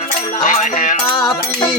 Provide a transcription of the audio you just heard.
আমি পাপি।